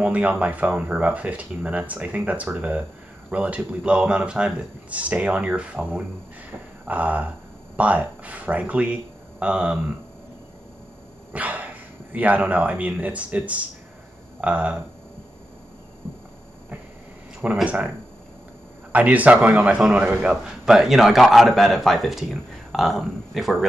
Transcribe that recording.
Only on my phone for about 15 minutes. I think that's sort of a relatively low amount of time to stay on your phone. But frankly, yeah, I don't know. I mean, it's what am I saying? I need to stop going on my phone when I wake up. But, you know, I got out of bed at 5:15. If we're